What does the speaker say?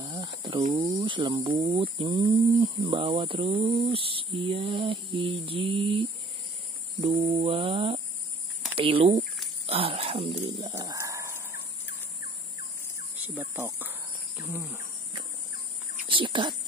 Terus lembut, bawa terus. Iya, hiji, dua, tilu. Alhamdulillah. Si betok. Sikat.